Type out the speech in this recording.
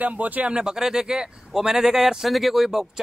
हम पहुंचे, हमने बकरे देखे, वो मैंने देखा यार सिंध के कोई।